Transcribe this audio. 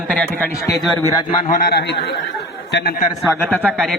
नंतर या ठिकाणी स्टेजवर विराजमान होणार आहेत. त्यानंतर स्वागताचा कार्यक्रम.